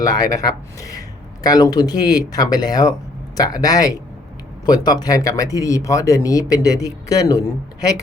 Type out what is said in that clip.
ไลน์นะครับ การลงทุนที่ทำไปแล้วจะได้ ผลตอบแทนกลับมาที่ดี เพราะเดือนนี้เป็นเดือนที่เกื้อหนุนให้